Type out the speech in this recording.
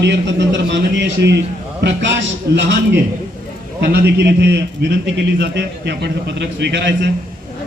तदनंतर माननीय श्री प्रकाश लहानगे त्यांना देखील इथे विनंती केली जाते की आपण हे पत्रक स्वीकारायचं आहे.